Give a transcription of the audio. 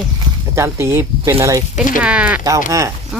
อาจารย์ตีเป็นอะไร เป็น 5 95